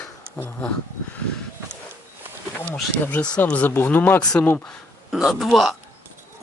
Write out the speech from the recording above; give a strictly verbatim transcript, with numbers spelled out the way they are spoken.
Ага. Може, я вже сам забув. Ну, максимум на два.